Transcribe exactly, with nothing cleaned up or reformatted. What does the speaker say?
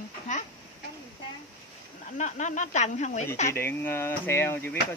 Hả? Nó nó nó Trần hay Nguyễn? Có gì chị điện xe chị biết có.